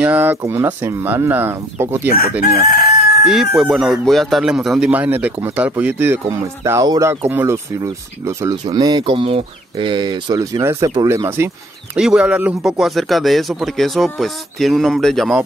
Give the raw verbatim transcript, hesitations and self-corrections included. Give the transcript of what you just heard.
Como una semana, un poco tiempo tenía. Y pues bueno, voy a estarles mostrando imágenes de cómo está el pollito y de cómo está ahora, cómo lo, lo solucioné, cómo eh, solucionar este problema, ¿sí? Y voy a hablarles un poco acerca de eso porque eso pues tiene un nombre llamado